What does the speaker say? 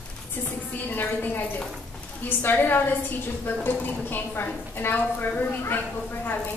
To succeed in everything I do. You started out as teachers but quickly became friends, and I will forever be thankful for having